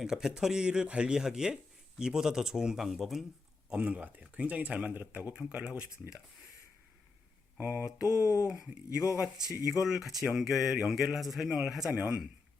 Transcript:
그러니까 배터리를 관리하기에 이보다 더 좋은 방법은 없는 것 같아요. 굉장히 잘 만들었다고 평가를 하고 싶습니다. 또 이거를 같이 연결을 해서 설명을 하자면,